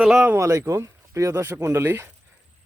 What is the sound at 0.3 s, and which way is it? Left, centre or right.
Speech, right.